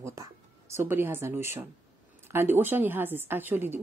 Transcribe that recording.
Water. Somebody has an ocean. And the ocean he has is actually the